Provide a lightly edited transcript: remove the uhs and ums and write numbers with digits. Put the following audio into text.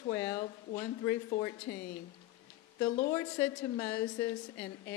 12, 1 through 14. The Lord said to Moses and